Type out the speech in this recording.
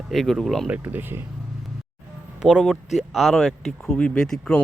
এই গরুগুলো আমরা একটু দেখি। পরবর্তী আরও একটি খুবই ব্যতিক্রম।